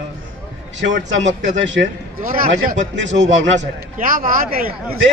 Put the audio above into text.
शेवटचा मक्त्याचा शेर माझी पत्नी सौ भावनासाठी. क्या बात है.